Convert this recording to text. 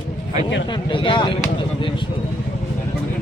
ಅಧ್ಯಕ್ಷರು.